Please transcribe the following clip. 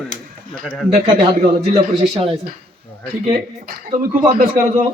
नकाते हातगावला जिल्हा परिषद शाळा आहे सर. ठीक आहे, तर मी खूप अभ्यास करायचो.